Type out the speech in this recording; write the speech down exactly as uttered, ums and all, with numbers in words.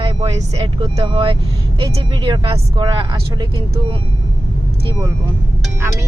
Voice add করতে হয়। এই যে ভিডিওর কাজ করা, আসলে কিন্তু কি বলবো আমি।